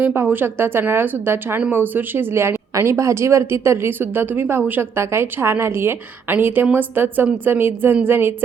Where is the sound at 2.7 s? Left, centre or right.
Right.